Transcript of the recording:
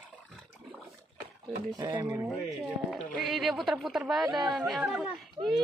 Tuh dia suka mengejar. Ih, dia putar-putar badan. Ya ampun.